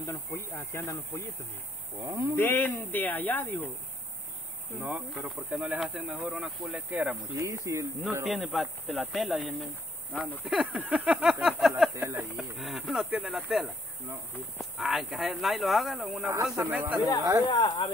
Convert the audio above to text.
Andan los pollitos, así andan los pollitos, mira. ¿Cómo? Desde allá, dijo. No, pero ¿por qué no les hacen mejor una culequera, muchachos? Sí, sí. No tiene para la tela, dicen. No, no tiene. No tiene para la tela ahí. No tiene la tela. No. Ay, que nadie lo haga, en una bolsa, métalo. Voy a